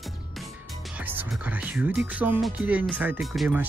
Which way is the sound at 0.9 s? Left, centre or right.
Centre.